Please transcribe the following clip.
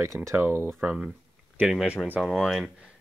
I can tell from getting measurements online.